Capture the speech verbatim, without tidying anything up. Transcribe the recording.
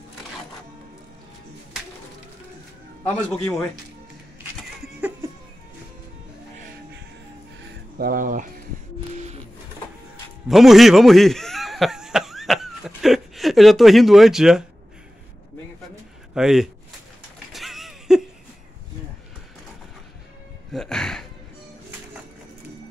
Ah, mais um pouquinho, vamos ver. Vai lá, vai lá. Vamos rir, vamos rir. Eu já tô rindo antes já. Aí.